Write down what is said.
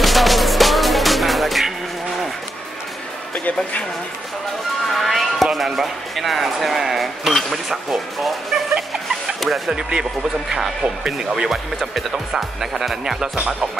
มาแล้วค่ะ เป็นไงบ้างคะ รอนานปะไม่นานใช่ไหมมึงกูไม่ได้สระผม เวลาที่เรารีบๆคุณผู้ชมขาผมเป็นหนึ่งอวัยวะที่ไม่จำเป็นจะต้องสระนะคะดังนั้นเนี่ยเราสามารถออกมา